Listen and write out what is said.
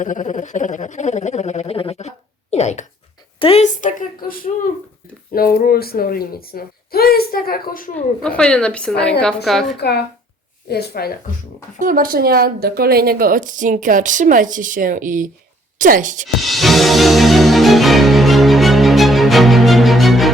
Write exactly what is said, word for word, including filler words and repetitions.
I Nike. To jest taka koszulka. No rules, no limits, no. To jest taka koszulka. No fajne napisy na Fajna rękawkach. Koszulka. Jest fajna koszulka. Do zobaczenia do kolejnego odcinka. Trzymajcie się i cześć!